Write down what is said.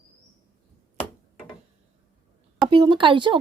അപ്പോൾ ഇതൊന്ന് കഴിച്ച്.